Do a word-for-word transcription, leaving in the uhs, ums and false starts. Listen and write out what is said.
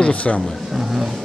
То же самое.